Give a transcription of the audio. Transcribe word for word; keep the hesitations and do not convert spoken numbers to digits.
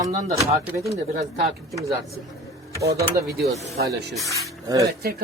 Da takip edin de biraz takipçimiz artsın. Oradan da video paylaşıyoruz. Evet. Tekrar.